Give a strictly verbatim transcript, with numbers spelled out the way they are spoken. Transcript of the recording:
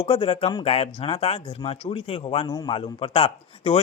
રોકડ રકમ ગાયબ જણાતા ઘરમાં ચોરી થઈ હોવાનું માલુમ પડતા તેઓએ.